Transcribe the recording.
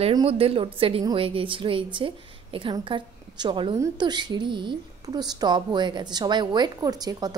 এর মধ্যে লোডশেডিং হয়ে গিয়েছিল। এই যে এখানকার চলন্ত সিঁড়ি পুরো স্টপ হয়ে গেছে, সবাই ওয়েট করছে কত।